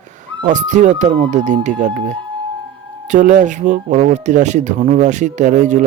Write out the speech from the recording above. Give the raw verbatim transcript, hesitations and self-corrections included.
অস্থিরতার মধ্যে দিনটি কাটবে। চলে আসবো পরবর্তী রাশি ধনু রাশি, তেরোই জুলাই।